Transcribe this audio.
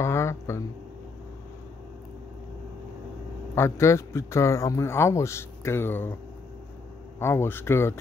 Happened? I guess because, I mean, I was still.